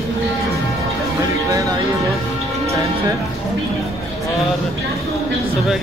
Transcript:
मेरी ट्रेन आई है बहुत टाइम से और सुबह।